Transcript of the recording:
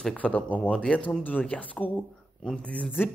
Weg, verdammt nochmal. Und jetzt haben sie Jasko und diesen Zip.